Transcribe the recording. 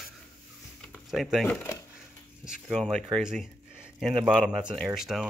Same thing, just going like crazy. In the bottom, that's an air stone.